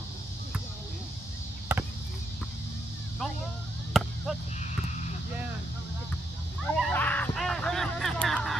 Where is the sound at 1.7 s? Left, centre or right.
Centre.